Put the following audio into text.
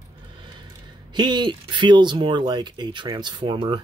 He feels more like a Transformer.